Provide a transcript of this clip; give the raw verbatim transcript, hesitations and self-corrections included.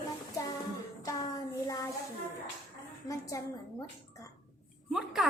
มันจะตอนเวลาฉี่มันจะเหมือนมดกัด มดกัด.